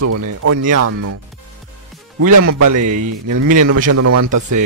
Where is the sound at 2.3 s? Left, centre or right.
Right.